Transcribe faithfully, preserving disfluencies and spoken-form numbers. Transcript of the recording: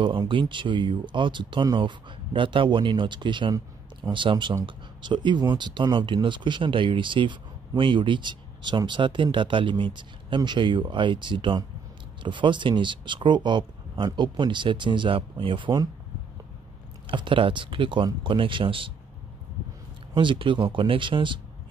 I'm going to show you how to turn off data warning notification on Samsung. So if you want to turn off the notification that you receive when you reach some certain data limit, let me show you how it is done. So the first thing is scroll up and open the settings app on your phone. After that, click on connections. Once you click on connections,